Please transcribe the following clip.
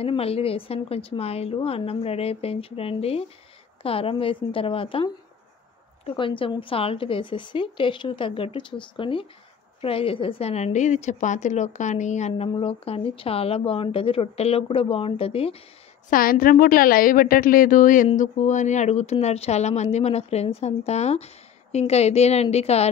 మళ్ళీ వేసాను కొంచెం ఆయిల్. అన్నం రెడీ అయిపోయింది చూడండి. కారం వేసిన తర్వాత కొంచెం సాల్ట్ వేసేసి టేస్ట్కి తగ్గట్టు చూసుకొని ఫ్రై చేసేసానండి. ఇది చపాతీలో కానీ అన్నంలో కానీ చాలా బాగుంటుంది, రొట్టెల్లో కూడా బాగుంటుంది. సాయంత్రం పూట్ల లైవ్ పెట్టట్లేదు ఎందుకు అని అడుగుతున్నారు చాలామంది మన ఫ్రెండ్స్ అంతా. ఇంకా ఇదేనండి.